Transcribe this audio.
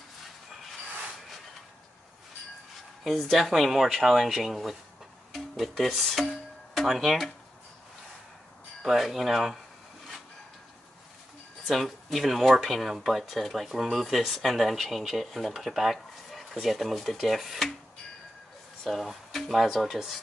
It's definitely more challenging with this on here, but you know, it's even more pain in the butt to like remove this and then change it and then put it back, because you have to move the diff. So might as well just